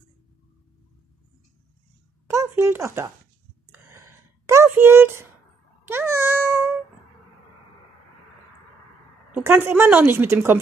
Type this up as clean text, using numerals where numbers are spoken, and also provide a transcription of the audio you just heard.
Garfield, ach da. Garfield! Ja. Du kannst immer noch nicht mit dem Computer.